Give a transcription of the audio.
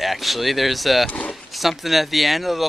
Actually, there's something at the end, a little